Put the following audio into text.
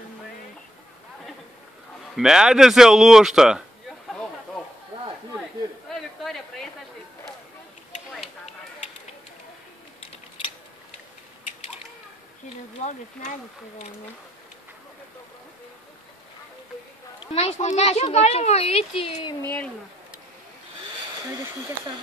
Medis jau lūžta. Šitas blogas medis yra, ne? Kiek galima eiti į mėlyną? Nuo 10.